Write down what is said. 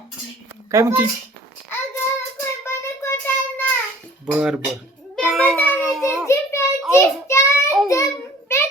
काय म्हणती? बर बर.